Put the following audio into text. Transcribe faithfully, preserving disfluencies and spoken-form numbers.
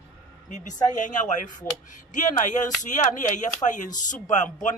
Mibisa yɛn awarefoɔ, deɛ na yɛn nso yɛ a ne yɛyɛ fa yɛn suban bɔne.